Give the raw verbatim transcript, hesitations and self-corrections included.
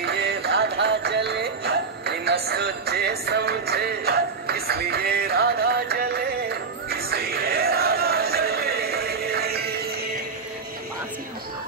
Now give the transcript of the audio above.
ये राधा जले बिना सोचे समझे, इसलिए राधा जले, इसलिए राधा जले। पास में।